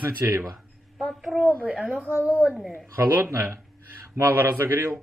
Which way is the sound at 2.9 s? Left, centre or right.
Right.